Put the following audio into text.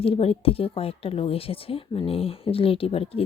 দিদির বাড়ির থেকে কয়েকটা লোক এসেছে, মানে রিলেটিভ আর কি।